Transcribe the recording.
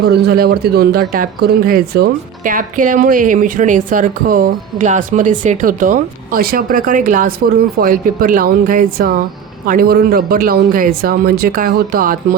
भरून झाल्यावरती दोनदा टॅप करून घ्यायचं. टॅप केल्यामुळे हे मिश्रण एकसारखं ग्लासमध्ये सेट होतं. अशा प्रकारे ग्लासवरून फॉईल पेपर लावून घ्यायचा आणि वरून रबर लावून घ्यायचा, म्हणजे काय होतं, आतमध्ये.